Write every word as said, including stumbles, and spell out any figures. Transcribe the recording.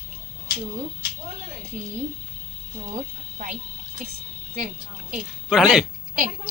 Two, three, four, five, six, seven, eight, ତୋ ଢାଳି ଦେ। Ten.